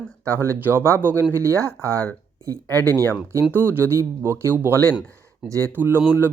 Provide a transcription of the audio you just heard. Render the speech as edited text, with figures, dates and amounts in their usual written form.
তাহলে জবা, বোগেনভিলিয়া আর অ্যাডেনিয়াম। কিন্তু যদি কেউ বলেন যে তুল্যমূল্য।